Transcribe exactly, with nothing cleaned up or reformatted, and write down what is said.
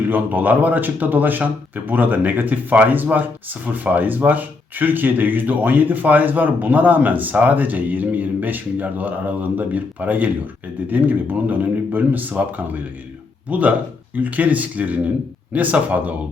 Trilyon dolar var açıkta dolaşan ve burada negatif faiz var, sıfır faiz var. Türkiye'de yüzde on yedi faiz var. Buna rağmen sadece yirmi yirmi beş milyar dolar aralığında bir para geliyor. Ve dediğim gibi bunun da önemli bir bölümü swap kanalıyla geliyor. Bu da ülke risklerinin ne safhada olduğu.